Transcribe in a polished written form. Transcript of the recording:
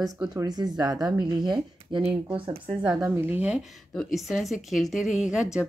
को थोड़ी सी ज़्यादा मिली है, यानी इनको सबसे ज़्यादा मिली है। तो इस तरह से खेलते रहिएगा जब।